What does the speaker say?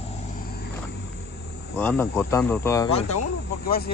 Andan cortando todavía. Falta uno porque va a ser.